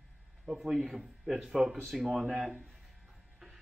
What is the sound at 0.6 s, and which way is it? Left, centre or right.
A man's voice, centre.